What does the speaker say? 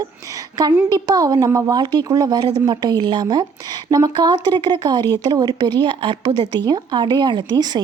கண்டிப்பாக அவர் நம்ம வாழ்க்கைக்குள்ளே வர்றது மட்டும் இல்லாமல் நம்ம காத்திருக்கிற காரியத்தில் ஒரு பெரிய அற்புதத்தையும் அடையாளத்தையும்.